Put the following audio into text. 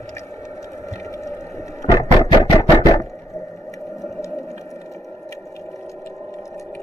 (no speech)